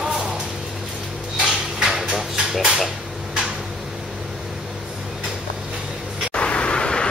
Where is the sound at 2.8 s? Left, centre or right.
Centre.